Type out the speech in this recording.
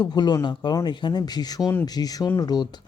ভুলো না, কারণ এখানে ভীষণ ভীষণ রোদ।